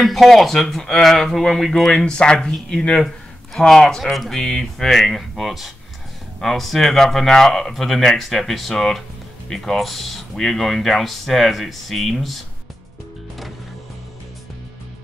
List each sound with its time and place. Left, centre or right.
0.0 s speech: centre
1.4 s speech: centre
4.4 s speech: centre
5.3 s speech: centre